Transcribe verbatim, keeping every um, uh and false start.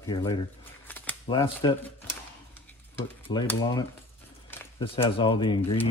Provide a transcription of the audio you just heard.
Here later. Last step, put the label on it. This has all the ingredients.